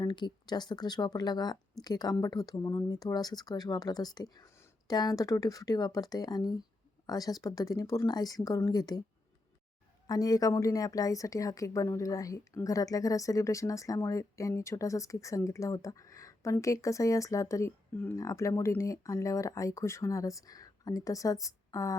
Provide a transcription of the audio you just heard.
कारण की जास्त क्रश वापरला का केक आंबट होतो, म्हणून मी थोडासाच क्रश वापरत असते. त्यानंतर टुटी फ्रुटी वापरते आणि अशाच पद्धतीने पूर्ण आयसिंग करून घेते. आणि एका मुलीने आपल्या आईसाठी हा केक बनवलेला आहे. घरातल्या घरात सेलिब्रेशन असल्यामुळे यांनी छोटासाच केक सांगितला होता, पण केक कसाही असला तरी आपल्या मुलीने आणल्यावर आई खुश होणारच. आणि तसाच.